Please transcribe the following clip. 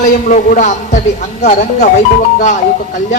ఆలయంలో కూడా అంతటి అంగరంగ వైభవంగా ఈ యొక్క కళ్యాణ.